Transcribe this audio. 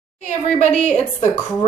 Hey everybody, it's the